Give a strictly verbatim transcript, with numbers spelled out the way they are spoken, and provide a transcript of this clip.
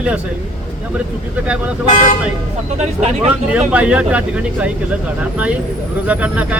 असेल, त्यामध्ये चुकीचं काय मला असं वाटत नाही. सत्ताधारी स्थानिक म्हणून नियमबाह्य त्या ठिकाणी काही केलं जाणार नाही. विरोधकांना काय.